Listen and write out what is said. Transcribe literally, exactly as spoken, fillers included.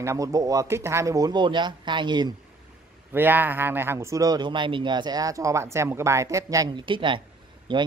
Là một bộ kích hai mươi bốn vôn nhá, hai nghìn vê a, hàng này hàng của Suder. Thì hôm nay mình sẽ cho bạn xem một cái bài test nhanh cái kích này. Nhiều anh.